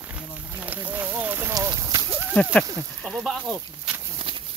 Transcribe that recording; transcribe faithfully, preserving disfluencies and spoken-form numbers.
Oo, oo, ito mo. Pababa ako.